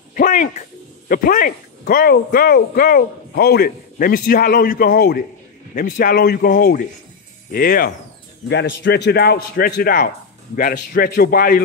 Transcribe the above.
Plank. The plank. Go, go, go. Hold it. Let me see how long you can hold it. Let me see how long you can hold it. Yeah. You got to stretch it out, stretch it out. You got to stretch your body.